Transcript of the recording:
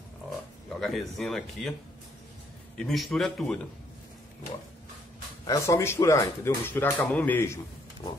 Ó, joga a resina aqui e mistura tudo. Ó. Aí é só misturar, entendeu? Misturar com a mão mesmo. Ó.